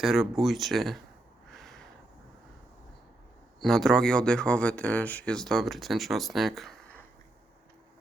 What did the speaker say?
Bakteriobójczy. Na drogi oddechowe też jest dobry ten czosnek.